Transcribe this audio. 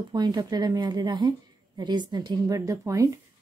Point आपल्याला मिळालेला आहे, that is nothing but the point.